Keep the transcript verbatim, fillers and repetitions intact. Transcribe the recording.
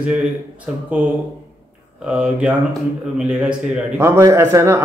से सबको ज्ञान मिलेगा इसके रिगार्डिंग। हाँ भाई, ऐसा है ना।